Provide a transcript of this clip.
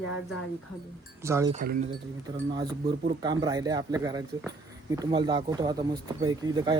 या जाळी खालून. जाळी खालून येतात. मित्रांनो, आज भरपूर काम राहिलं आहे आपल्या घराचं. मी तुम्हाला दाखवतो आता मस्तपैकी इथं काय.